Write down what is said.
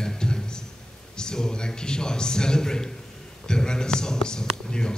Times. So like Kishore, I celebrate the renaissance of New York.